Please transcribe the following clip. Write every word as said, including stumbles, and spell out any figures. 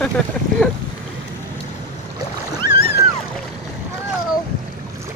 Oh.